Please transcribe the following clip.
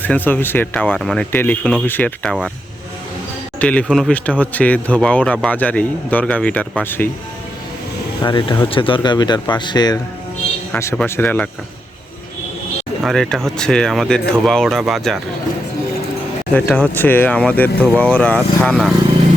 Sense অফিসের tower, মানে telephone অফিসের টাওয়ার। টেলিফোন অফিসটা হচ্ছে ধোবাউড়া বাজারেই, দরগাভিটার পাশেই। আর এটা হচ্ছে দরগাভিটার পাশের আশেপাশের এলাকা। আর এটা হচ্ছে আমাদের ধোবাউড়া বাজার। এটা হচ্ছে আমাদের ধোবাউড়া থানা।